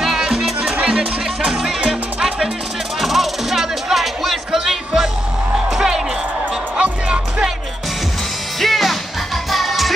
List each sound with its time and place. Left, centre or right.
0.0 s music: centre
3.0 s music: centre
6.8 s music: right
8.5 s music: centre